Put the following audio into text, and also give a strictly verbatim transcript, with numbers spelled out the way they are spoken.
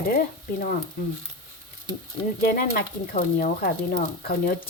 เด้อพี่น้องอืม ยายนั่นมากินข้าวเหนียวค่ะ พี่น้องข้าวเหนียว